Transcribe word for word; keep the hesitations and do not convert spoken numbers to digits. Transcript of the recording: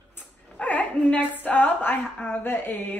All right, next up I have a